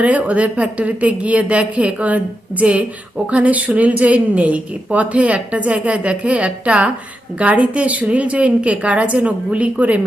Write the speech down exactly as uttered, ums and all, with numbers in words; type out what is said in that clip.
ওদের ফ্যাক্টরিতে গিয়ে দেখে যে ওখানে সুনীল জৈন নেই। পথে একটা জায়গায় দেখে একটা গাড়িতে সুনীল জৈনকে কারা যেন গুলি করে।